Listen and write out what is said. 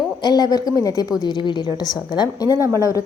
എല്ലാവർക്കും ഇന്നത്തെ പുതിയൊരു വീഡിയോയിലോട്ട് സ്വാഗതം. ഇന്ന് നമ്മളൊരു